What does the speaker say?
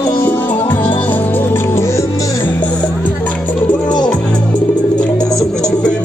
Yeah, man. Bueno.